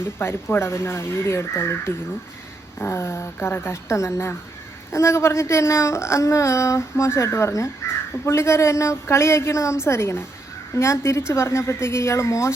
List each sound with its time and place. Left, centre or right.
0.2 s a woman's voice: left